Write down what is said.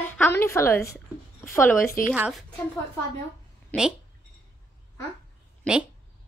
How many followers do you have? 10.5 mil. Me? Huh? Me?